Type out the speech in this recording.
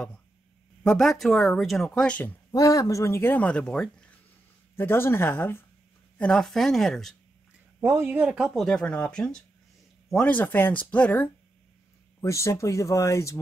But back to our original question. What happens when you get a motherboard that doesn't have enough fan headers? Well, you got a couple different options. One is a fan splitter, which simply divides